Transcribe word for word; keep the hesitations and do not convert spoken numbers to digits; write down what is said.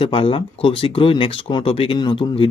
পারলাম। খুব শীঘ্রই নেক্সট কোনো টপিক নিয়ে নতুন ভিডিও।